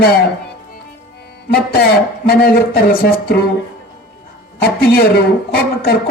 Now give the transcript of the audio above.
ಮತ್ತ ಮನ್ಯಾಗಿರ್ತಾರ ಸ್ವಸ್ಥರು, ಅತ್ತಿಗೆಯರು, ಅವ್ರನ್ನ ಕರ್ಕೊಂಡು.